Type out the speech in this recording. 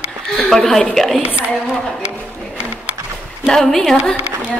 Pag-hi guys. Dami ah.